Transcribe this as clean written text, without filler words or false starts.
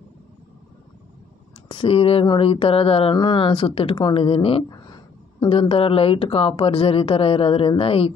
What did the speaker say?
ಸೀರೆಗೆ ನೋಡಿ, ಈ ಥರ ದಾರನೂ ನಾನು ಸುತ್ತಿಟ್ಕೊಂಡಿದ್ದೀನಿ. ಇದೊಂಥರ ಲೈಟ್ ಕಾಪರ್ ಜರಿ ಥರ ಇರೋದ್ರಿಂದ ಈ.